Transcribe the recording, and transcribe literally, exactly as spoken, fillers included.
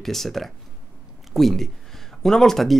P S tre. Quindi, una volta di